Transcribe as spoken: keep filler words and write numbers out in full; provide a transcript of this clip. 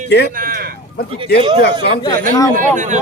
เจ็บ มันที่เจ็บเชือกสองเส้นมันมีหมอง